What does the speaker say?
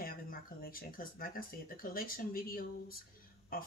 Have in my collection, because like I said, the collection videos are